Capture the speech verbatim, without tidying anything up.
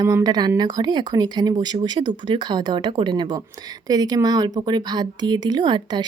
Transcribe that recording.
আমরা রান্নাঘরে, এখন এখানে বসে বসে দুপুরের খাওয়া দাওয়াটা করে নেব। তো এদিকে মা অল্প করে ভাত দিয়ে দিল, আর তার